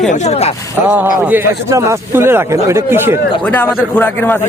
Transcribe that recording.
ওই যে এক্সট্রা মাছ তুলে রাখেন, ওইটা কিসের? ওইটা আমাদের খোরাকির মাছ।